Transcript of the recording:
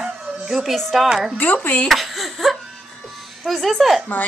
Goopy star. Goopy? Whose is it? Mine.